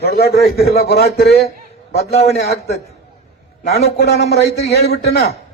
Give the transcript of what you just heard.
ದೊಡ್ಡ ದೊಡ್ಡ ರೈತರೆಲ್ಲ ಬರಾತ್ರಿ, ಬದಲಾವಣೆ ಆಗ್ತೈತಿ. ನಾನು ಕೂಡ ನಮ್ಮ ರೈತರಿಗೆ ಹೇಳಿಬಿಟ್ಟೆನ.